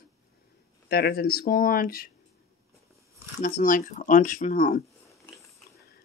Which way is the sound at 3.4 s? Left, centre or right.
Left.